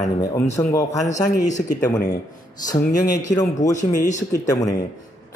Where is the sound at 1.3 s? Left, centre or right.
Left.